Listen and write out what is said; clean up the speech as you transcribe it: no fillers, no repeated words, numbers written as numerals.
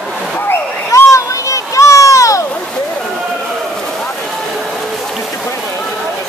Go, Winger, go!